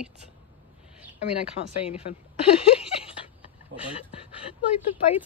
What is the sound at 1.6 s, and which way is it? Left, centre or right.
Speech, left.